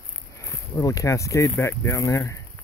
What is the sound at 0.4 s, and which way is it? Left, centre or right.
Speech, left.